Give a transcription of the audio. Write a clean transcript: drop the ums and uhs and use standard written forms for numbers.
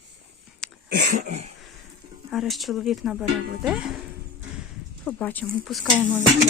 Зараз чоловік набере води. Побачимо, пускаємо.